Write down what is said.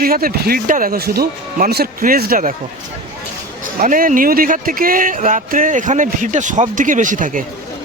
দীঘাতে ভিড়টা দেখো, শুধু মানুষের ক্রেজটা দেখো। মানে নিউ দীঘার থেকে রাত্রে এখানে ভিড়টা সব থেকে বেশি থাকে।